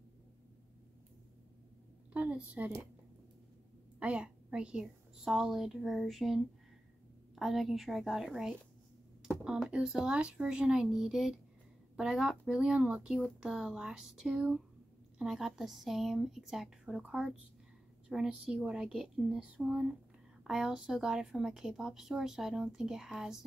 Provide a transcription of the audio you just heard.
I thought it said it. Oh yeah, right here. Solid version. I was making sure I got it right. It was the last version I needed, but I got really unlucky with the last two, and I got the same exact photo cards. So we're gonna see what I get in this one. I also got it from a K-pop store, so I don't think it has